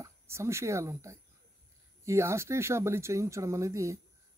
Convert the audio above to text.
సంశయాలు ఉంటాయి. ఈ ఆశ్లేష బలి చేయించడం అనేది